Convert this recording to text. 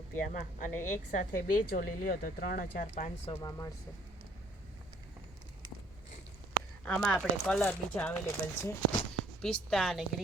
રૂપિયામાં અને એક સાથે બે ચોલી લ્યો તો 3500માં મળશે. આમાં આપણે કલર બીજા અવેલેબલ છે, પિસ્તા અને ગ્રીન.